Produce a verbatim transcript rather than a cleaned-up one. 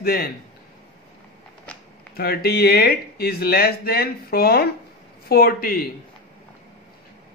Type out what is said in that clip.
Than thirty-eight is less than from forty.